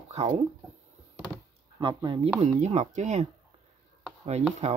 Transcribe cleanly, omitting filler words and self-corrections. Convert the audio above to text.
Khẩu. Mộc này viết mình viết mộc chứ ha. Rồi viết khẩu.